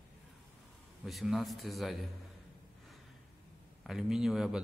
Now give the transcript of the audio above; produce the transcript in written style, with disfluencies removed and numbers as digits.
18 сзади. Алюминиевые обода.